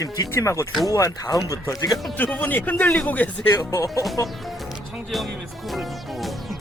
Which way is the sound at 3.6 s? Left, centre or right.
Left.